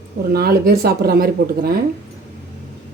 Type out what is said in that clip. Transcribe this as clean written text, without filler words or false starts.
ஒரு 4 பேர் சாப்பிட்ற மாதிரி போட்டுக்கிறேன்.